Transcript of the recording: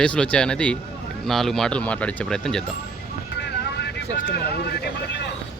ప్లేసులు వచ్చాయనేది నాలుగు మాటలు మాట్లాడించే ప్రయత్నం చేద్దాం.